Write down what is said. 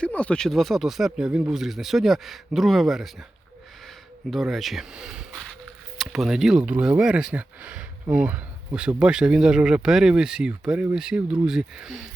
17 чи 20 серпня він був зрізаний. Сьогодні 2 вересня. До речі. Понеділок, 2 вересня. О, ось, бачите, він навіть вже перевисів. Перевисів, друзі.